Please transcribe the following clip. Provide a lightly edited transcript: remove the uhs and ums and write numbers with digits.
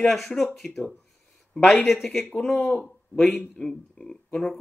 সুরক্ষিত, বাইরে থেকে কোনো।